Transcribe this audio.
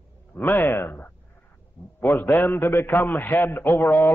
Man was then to become head over all.